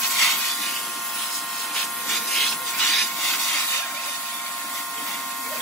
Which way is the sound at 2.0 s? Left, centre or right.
Centre.